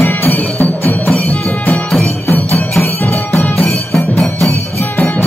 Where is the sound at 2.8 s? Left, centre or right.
Left.